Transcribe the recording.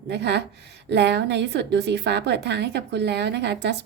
นะคะ แล้วในที่สุดดูสีฟ้าเปิดทางให้กับคุณแล้วนะคะ just